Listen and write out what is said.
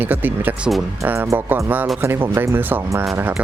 นี่ก็ติดมาจากศูนย์บอกก่อนว่ารถคันนี้ผมได้มือ 2 มานะครับ